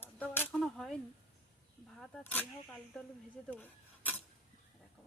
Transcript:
খাবার দাবার এখনও হয়নি, ভাত আছে, হোক আলু টালু ভেজে দেবো।